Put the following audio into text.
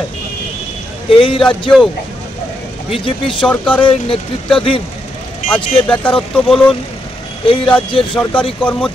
এই রাজ্যেও বিজেপি সরকারের নেতৃত্বাধীন আজকে বেকারত্ব বলুন, এই রাজ্যের সরকারি কর্মচারী।